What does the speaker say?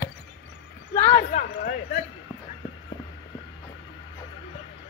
لا.